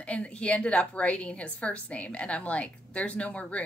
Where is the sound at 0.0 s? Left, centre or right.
Left.